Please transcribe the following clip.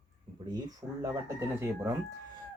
இப்படி ஃபுல்லாக வட்டத்தை என்ன செய்ய போகிறோம்?